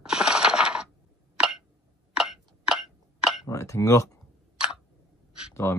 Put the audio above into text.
Nó lại thành ngược. Rồi.